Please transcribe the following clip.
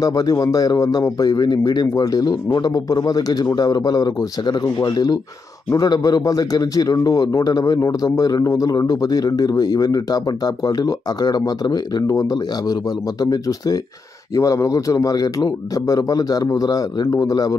110, 120, 130 ఇవన్నీ మీడియం క్వాలిటీలు. 130 రూపాయల దగ్గర నుంచి 150 రూపాయల వరకు సెకండ్ రకం క్వాలిటీలు. 170 రూపాయల దగ్గర నుంచి 180, 190, 200, 210, 220 ఇవన్నీ top and top క్వాలిటీలు. అక్కడ మాత్రమే 250 రూపాయలు. మొత్తం మీద చూస్తే ఇవాళ మొలకలచెరువు మార్కెట్లో 70 రూపాయల నుంచి ఆరంభ ధర 250.